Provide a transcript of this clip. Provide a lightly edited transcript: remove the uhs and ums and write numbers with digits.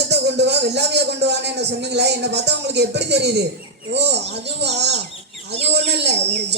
கொண்டு வா, வெள்ளாமையை கொண்டு வான்னு என்ன சொன்னீங்களா? என்ன பார்த்தா உங்களுக்கு எப்படி தெரியுது? ஓ அதுவா, அது ஒன்றும் இல்லை, ஒரு.